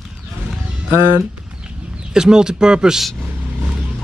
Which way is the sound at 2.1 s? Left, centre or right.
Centre.